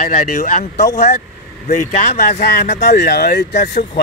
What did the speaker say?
Là đều ăn tốt hết, vì cá ba sa nó có lợi cho sức khỏe.